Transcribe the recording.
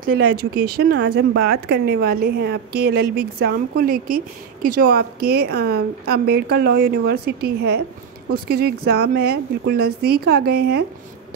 Education. आज हम बात करने वाले हैं आपके एलएलबी एग्ज़ाम को लेके कि जो आपके अंबेडकर लॉ यूनिवर्सिटी है उसके जो एग्ज़ाम है बिल्कुल नज़दीक आ गए हैं।